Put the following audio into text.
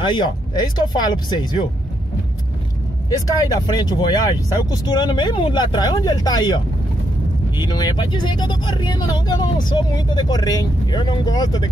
Aí, ó, é isso que eu falo pra vocês, viu? Esse carro aí da frente, o Voyage, saiu costurando meio mundo lá atrás. Onde ele tá aí, ó? E não é pra dizer que eu tô correndo, não, que eu não sou muito de correr, hein? Eu não gosto de